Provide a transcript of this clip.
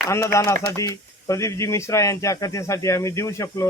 अन्नदानासाठी प्रदीपजी मिश्रा यांच्या कथेसाठी आम्ही देऊ शकलो.